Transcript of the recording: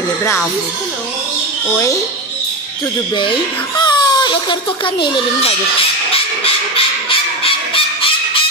Ele é bravo? Não. Oi? Tudo bem? Ah, eu quero tocar nele, ele não vai deixar.